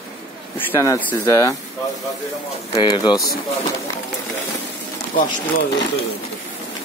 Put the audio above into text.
3 dənə sizə. Xeyirli olsun. Qaçdılar.